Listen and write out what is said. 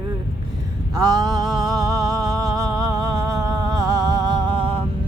아멘.